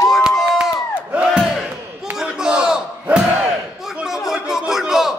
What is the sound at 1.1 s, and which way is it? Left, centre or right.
Battle cry, centre.